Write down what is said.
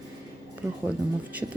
Проходимо в четверту.